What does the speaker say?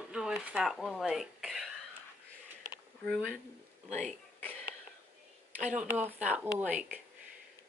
I don't know if that will like ruin, like, I don't know if that will like